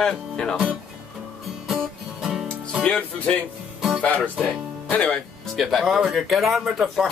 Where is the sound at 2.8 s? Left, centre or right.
Centre.